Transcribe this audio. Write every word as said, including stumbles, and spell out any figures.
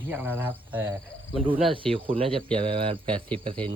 เที่ยงแล้วนะครับ แต่มันดูน่าสีขุ่นน่าจะเปลี่ยนไปประมาณแปดสิบเปอร์เซ็นต์